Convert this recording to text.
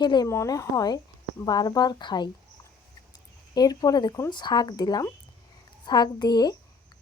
খেলে মনে হয় বারবার খাই। এরপরে দেখুন শাক দিলাম। শাক দিয়ে।